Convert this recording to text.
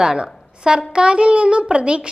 സർക്കാരിൽ നിന്നും പ്രതീക്ഷ.